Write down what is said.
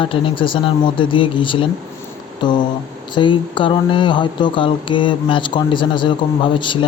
Training সেশনের মধ্যে দিয়ে গিয়েছিলেন। তো সেই কারণে হয়তো কালকে ম্যাচ কন্ডিশনে সেরকমভাবে ছিলেন।